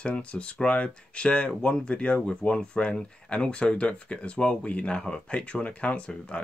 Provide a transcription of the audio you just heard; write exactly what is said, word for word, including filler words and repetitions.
Subscribe, share one video with one friend, and also don't forget as well, we now have a Patreon account, so that